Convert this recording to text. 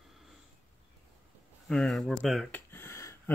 All right, we're back.